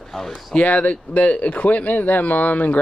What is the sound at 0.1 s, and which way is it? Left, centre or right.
Speech, centre.